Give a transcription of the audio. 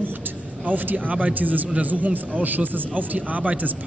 Auf die Arbeit dieses Untersuchungsausschusses, auf die Arbeit des